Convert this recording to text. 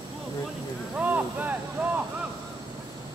Soft, man, soft.